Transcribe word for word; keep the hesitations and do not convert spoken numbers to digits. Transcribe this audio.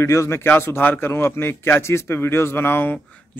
Videos में क्या सुधार करूं, अपने क्या चीज़ पे वीडियोस बनाऊं।